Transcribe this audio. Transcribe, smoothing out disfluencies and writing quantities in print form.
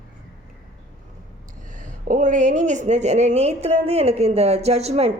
உங்களுடைய எனிமீஸ், நேற்றுலேருந்து எனக்கு இந்த ஜட்ஜ்மெண்ட்.